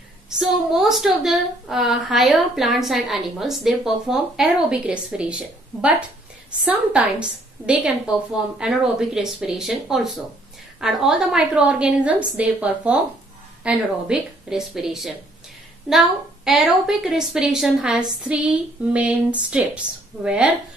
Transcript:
So most of the higher plants and animals, they perform aerobic respiration, but sometimes they can perform anaerobic respiration also. And all the microorganisms, they perform anaerobic respiration. Now aerobic respiration has three main steps, where